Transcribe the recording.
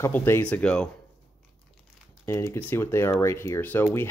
Couple days ago, and you can see what they are right here. So we